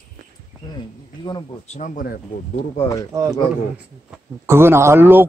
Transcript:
네, 이거는 뭐 지난번에 뭐 노루발 그거하고 그건 알록.